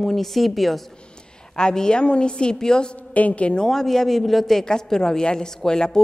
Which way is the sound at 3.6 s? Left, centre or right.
Centre.